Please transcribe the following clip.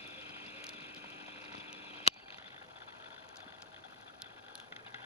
(no speech)